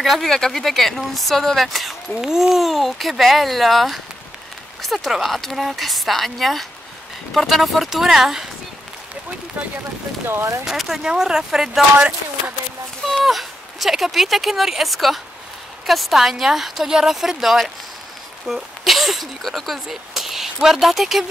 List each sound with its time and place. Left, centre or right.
0.0 s speech: centre
10.2 s speech: right
10.6 s speech: centre
13.2 s speech: centre